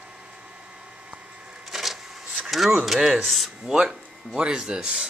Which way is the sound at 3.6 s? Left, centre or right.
Centre.